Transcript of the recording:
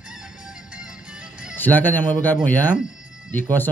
Silakan yang mau bergabung ya di